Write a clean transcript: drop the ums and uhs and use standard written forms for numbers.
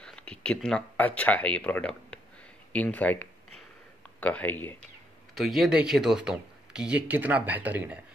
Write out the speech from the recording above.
कि कितना अच्छा है ये प्रोडक्ट, इनसाइट का है ये। तो ये देखिए दोस्तों कि ये कितना बेहतरीन है।